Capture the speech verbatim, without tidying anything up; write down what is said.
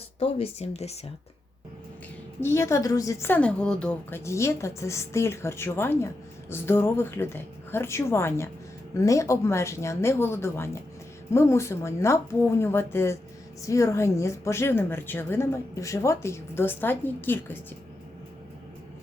сто вісімдесят. Дієта, друзі, це не голодовка. Дієта – це стиль харчування здорових людей. Харчування, не обмеження, не голодування. Ми мусимо наповнювати свій організм поживними речовинами і вживати їх в достатній кількості.